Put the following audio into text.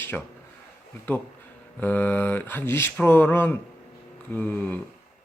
또 한 20%는 그